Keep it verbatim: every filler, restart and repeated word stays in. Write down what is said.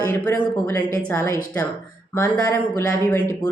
ఎరుపు రంగు పువ్వులంటే చాలా ఇష్టం. మందారం, గులాబీ వంటి పూలు.